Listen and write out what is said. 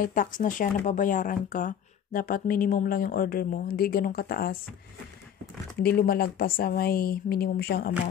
May tax na siya na babayaran ka. Dapat minimum lang yung order mo. Hindi ganun kataas. Hindi lumalagpas sa may minimum siyang amount.